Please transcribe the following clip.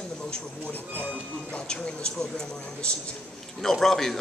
The most rewarding part about turning this program around this season? You know, probably.